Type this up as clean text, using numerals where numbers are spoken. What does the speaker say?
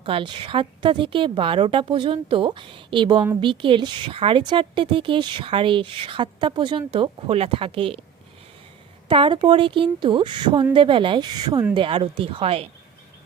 সকাল 7টা থেকে 12টা পর্যন্ত এবং বিকেল 4:30 থেকে 7:30 পর্যন্ত খোলা থাকে। তারপরে কিন্তু সন্ধেবেলায় সন্ধে আরতি হয়।